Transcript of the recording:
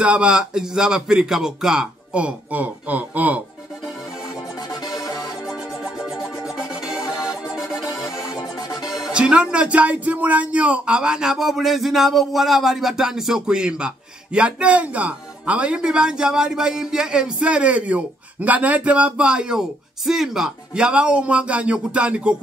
Z'Abafirika bokka. Oh. Kino nno kyayitimula nnyo abaana ab'obulenzi n'ab'obuwala abaali batandise okuyimba, yadde nga abayimbi bangi abaali bayimbye ebiseera ebyo nga naye tebavaayo. Simba yabawa omwagaanya okutandika.